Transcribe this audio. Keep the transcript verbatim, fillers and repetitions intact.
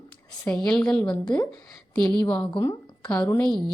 செயல்கள் வந்து தெளிவாகும், கருணை.